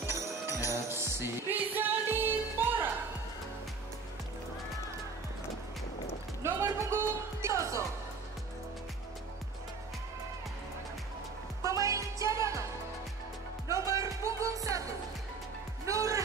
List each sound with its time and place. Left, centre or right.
0.0 s music: right
6.4 s speech: right
11.6 s music: right
13.7 s music: right
15.8 s music: right